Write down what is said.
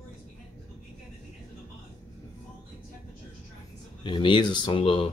And these are some little